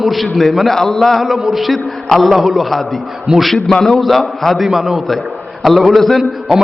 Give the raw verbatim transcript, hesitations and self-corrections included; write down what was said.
মুর্শিদ নেই, মানে আল্লাহ হলো মুর্শিদ, আল্লাহ হলো হাদি। মুর্শিদ মানেও যা, হাদি মানেও তাই। আল্লাহ বলেছেন।